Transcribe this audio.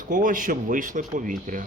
Щоб вийшло повітря.